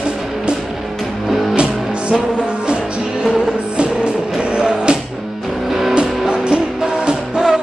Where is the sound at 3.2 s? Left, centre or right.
Centre.